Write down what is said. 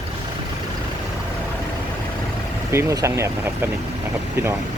ฝีมือช่างแหนบนะครับตอนนี้นะครับพี่น้อง